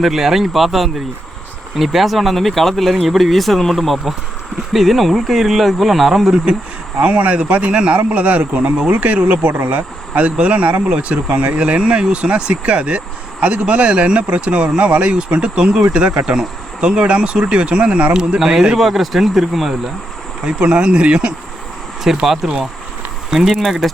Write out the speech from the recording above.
தெரியல, இறங்கி பார்த்தா தான் தெரியும். நீ பேச வேண்டாம் தம்பி, களத்தில் இறங்கி எப்படி வீசுறது மட்டும் பார்ப்போம். இது என்ன உள்கயிறு இல்லை, அது போல் நரம்பு இருக்கு. ஆமாண்ணா, இது பார்த்தீங்கன்னா நரம்புல தான் இருக்கும். நம்ம உள்கயிறு உள்ளே போடுறோம்ல, அதுக்கு பதிலாக நரம்புல வச்சுருப்பாங்க. இதில் என்ன யூஸ்னா சிக்காது. அதுக்கு பதிலாக இதில் என்ன பிரச்சனை வரும்னா வலை யூஸ் பண்ணிட்டு தொங்க விட்டு தான் கட்டணும். தொங்க விடாமல் சுருட்டி வச்சோம்னா அந்த நரம்பு வந்து நம்ம எதிர்பார்க்குற ஸ்ட்ரென்த் இருக்குமா அதில்? ட்ரை பண்ணாதான் தெரியும். சரி பார்த்துருவோம். Indian make.